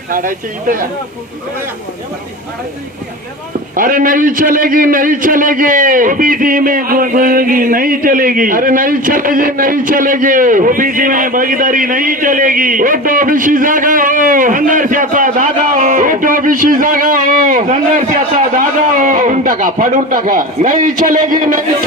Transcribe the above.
काढायचे इथे या. अरे नहीं चलेगी, नहीं चलेगी. ओबीसी में नहीं चलेगी. अरे नहीं चलेगी, नहीं चलेगी. ओबीसी में भागीदारी नहीं चलेगी. ओ ओबीसी जागा हो. संघर्षाचा धागा हो. ओ ओबीसी जागा हो. संघर्षाचा धागा हो. फाडून टाका, फाडून टाका. नहीं चलेगी, नहीं.